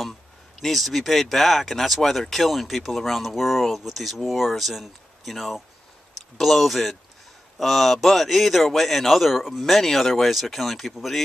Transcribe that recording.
Needs to be paid back, and that's why they're killing people around the world with these wars and, you know, Blovid. But either way, and many other ways they're killing people. But